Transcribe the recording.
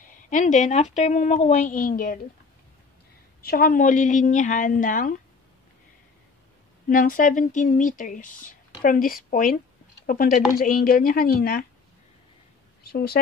And then, after mong makuha yung angle, tsaka mo lilinyahan ng 17 meters from this point, papunta dun sa angle niya kanina. So,